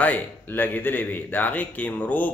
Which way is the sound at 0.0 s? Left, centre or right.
Left.